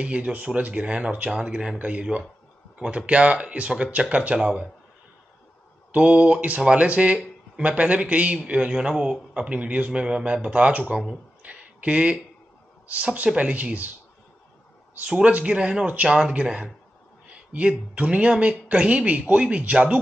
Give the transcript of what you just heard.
ये जो सूरज ग्रहण और चांद ग्रहण का ये जो मतलब क्या इस वक्त चक्कर चला हुआ है, तो इस हवाले से मैं पहले भी कई जो है ना वो अपनी वीडियोस में मैं बता चुका हूँ कि सबसे पहली चीज़, सूरज ग्रहण और चांद ग्रहण ये दुनिया में कहीं भी कोई भी जादू।